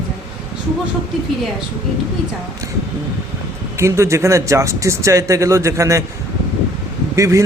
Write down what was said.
যায়, শুভ শক্তি ফিরে আসুক, এটুকুই চাওয়া। কিন্তু যেখানে জাস্টিস চাইতে গেলেও যেখানে বিভিন্ন।